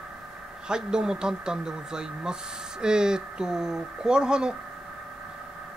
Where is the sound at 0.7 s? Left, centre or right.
Centre.